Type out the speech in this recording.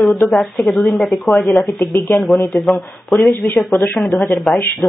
উদ্যোগে আজ থেকে দুদিনব্যাপী খোয়াই জেলাভিত্তিক বিজ্ঞান, গণিত এবং পরিবেশ বিষয়ক প্রদর্শনী 2022।